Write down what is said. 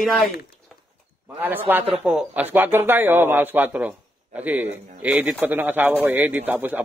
Inay. Mga alas 4 po. Alas 4 tayo, oh, mga alas 4. Kasi i-edit pa to ng asawa ko, i-edit tapos.